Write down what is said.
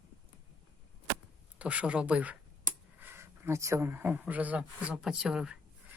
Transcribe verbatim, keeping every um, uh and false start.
То, що робив на цьому, о, вже за- запацьорив.